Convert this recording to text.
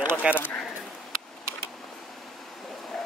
Look at them.